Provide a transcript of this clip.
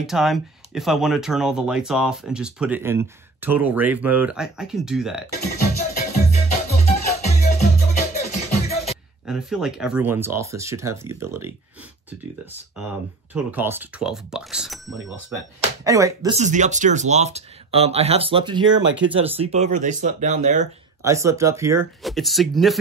Time, if I want to turn all the lights off and just put it in total rave mode, I can do that. And I feel like everyone's office should have the ability to do this. Total cost, 12 bucks. Money well spent. Anyway, this is the upstairs loft. I have slept in here. My kids had a sleepover. They slept down there. I slept up here. It's significant.